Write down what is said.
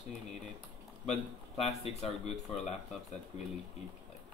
You need it. But plastics are good for laptops that really heat like.